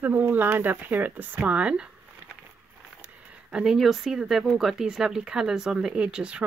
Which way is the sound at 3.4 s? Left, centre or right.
Centre.